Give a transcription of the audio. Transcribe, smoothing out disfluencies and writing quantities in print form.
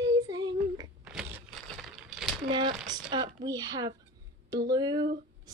Amazing. Next up we have blue.